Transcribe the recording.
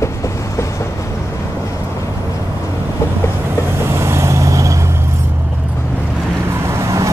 (no speech)